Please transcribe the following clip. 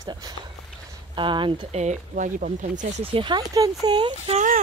Stuff. And Waggy Bum Princess is here. Hi, Princess! Hi!